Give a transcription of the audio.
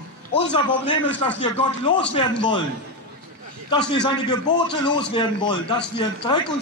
Unser Problem ist, dass wir Gott loswerden wollen, dass wir seine Gebote loswerden wollen, dass wir Dreck und